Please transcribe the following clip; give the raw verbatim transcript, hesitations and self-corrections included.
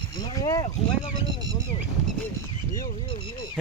এ Huawei যাব বন্ধু।